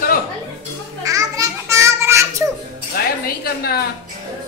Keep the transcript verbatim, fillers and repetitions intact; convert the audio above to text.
करो, गायब नहीं करना।